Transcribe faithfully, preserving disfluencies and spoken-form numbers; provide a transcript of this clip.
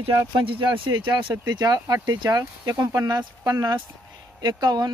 चाळ, पंचेचाळीस, शेहेचाळीस, सत्तेचाळीस, अठ्ठेचाळीस, एकोणपन्नास, पन्नास, एकावन्न.